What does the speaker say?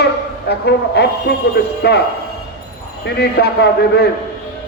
এখন অর্থ উপদেষ্টা, তিনি টাকা দেবেন।